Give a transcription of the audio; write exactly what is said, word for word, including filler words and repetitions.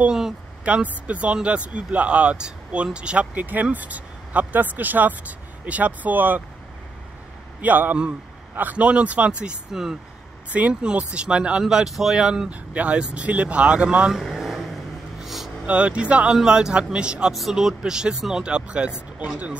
Ganz besonders übler Art. Und ich habe gekämpft, habe das geschafft. Ich habe vor, ja, am neunundzwanzigsten zehnten musste ich meinen Anwalt feuern, der heißt Philipp Hagemann. Äh, dieser Anwalt hat mich absolut beschissen und erpresst. Und